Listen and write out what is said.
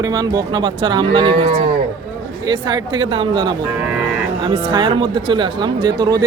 পরিমাণ বকনা বাচ্চার আমদানি হয়েছে। এই সাইড থেকে দাম জানাবো। আমি ছায়ার মধ্যে চলে আসলাম, যেহেতু রোদে।